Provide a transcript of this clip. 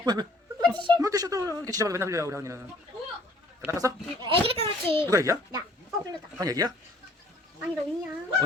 왜? 물티슈. 물티슈 또 이렇게 지저분하게 맨날 흘려요, 우리 하은이는. 다 닦았어? 애기를 그렇지. 누가 애기야? 나. 어, 흘렸다. 하은이 애기야? 아니, 나 언니야.